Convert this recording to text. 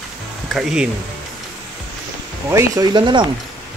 Kain. Okay, so ilan na lang?